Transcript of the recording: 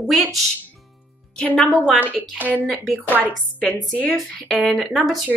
Which can, number one, it can be quite expensive, and number two,